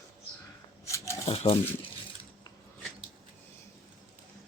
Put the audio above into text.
এখন।